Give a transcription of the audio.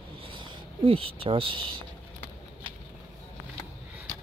Wih, jos.